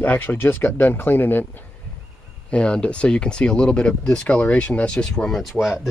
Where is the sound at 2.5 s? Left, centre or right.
Left.